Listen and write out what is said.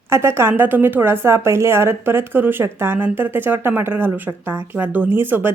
आता कांदा तुम्ही थोडासा पहिले अरत परत करू शकता, नंतर त्याच्यावर टमाटर घालू शकता किंवा दोन्ही सोबत.